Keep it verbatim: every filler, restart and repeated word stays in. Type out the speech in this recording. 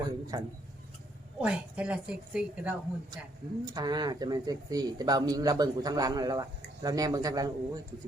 เห็นฉัน โอ้ยแต่ละเซ็กซี่กระดอกหุ่นจัด อืมค่ะจะแม่นเซ็กซี่แต่เบามิงเราเบิ่งกูทั้งหลังนั่นแล้ววะเราแนมเบิ่งทั้งหลังโอ้ยกูสิ